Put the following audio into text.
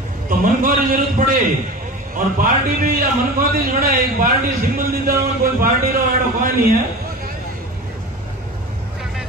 तो मनखों री जरूरत पड़े और पार्टी भी या मनखों थी बणे, एक पार्टी सिंबल दीधा कोई पार्टी रो एड़ो कोई नहीं है।